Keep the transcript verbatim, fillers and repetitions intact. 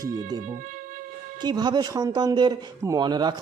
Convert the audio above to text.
দেব। কিভাবে সন্তানদের মন রাখতে।